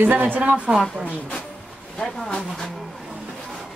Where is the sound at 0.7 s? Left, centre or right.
Right.